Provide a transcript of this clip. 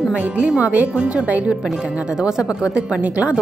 நம்ம இட்லி மாவே கொஞ்சம் டைல்யூட் பண்ணிக்கோங்க. அதை தோசை பக்குவத்துக்கு பண்ணிக்கலாம்.